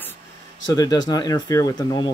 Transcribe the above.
so that it does not interfere with the normal